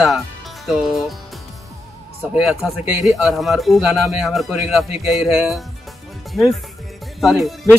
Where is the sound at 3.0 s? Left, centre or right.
Centre.